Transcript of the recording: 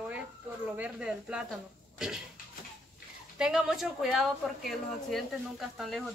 Es por lo verde del plátano. Tenga mucho cuidado porque los accidentes nunca están lejos.